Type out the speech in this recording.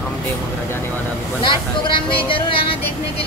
हम देवमोगरा जाने वाला अभी 15 लास्ट प्रोग्राम में जरूर आना देखने के।